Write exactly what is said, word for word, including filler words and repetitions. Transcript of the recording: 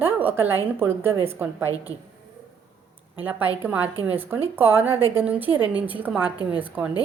ఒక లైన్ పొడుగ్గా వేసుకోండి పైకి. ఇలా పైకి మార్కింగ్ వేసుకొని కార్నర్ దగ్గర నుంచి రెండు ఇంచులకు మార్కింగ్ వేసుకోండి.